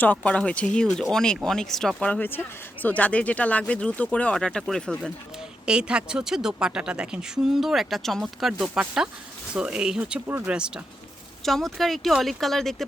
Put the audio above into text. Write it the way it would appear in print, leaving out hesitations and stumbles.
Stock করা হয়েছে, huge, অনেক অনেক স্টক করা হয়েছে। সো যাদের যেটা লাগবে দ্রুত করে অর্ডারটা করে ফেলবেন। এই থাকছে হচ্ছে দোপাট্টাটা, দেখেন সুন্দর একটা চমৎকার দোপাট্টা। সো এই হচ্ছে পুরো ড্রেসটা। চমৎকার একটি অলিভ কালার দেখতে।